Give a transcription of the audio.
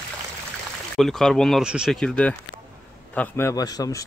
Polikarbonları şu şekilde takmaya başlamış.